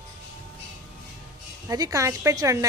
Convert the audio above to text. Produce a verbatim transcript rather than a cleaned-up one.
हाजी कांच पे चढ़ना।